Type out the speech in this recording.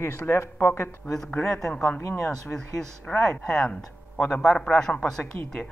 His left pocket with great inconvenience with his right hand. O dabar prašom pasakyti.